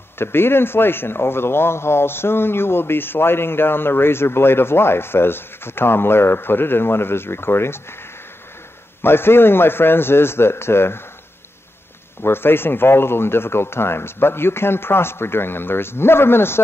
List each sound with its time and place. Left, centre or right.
0.2 s a man's voice: left
9.0 s a man's voice: left
12.2 s a man's voice: left